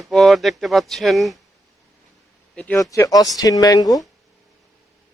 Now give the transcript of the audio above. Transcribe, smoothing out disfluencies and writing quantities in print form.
এরপর দেখতে পাচ্ছেন এটি হচ্ছে অস্টিন ম্যাঙ্গো।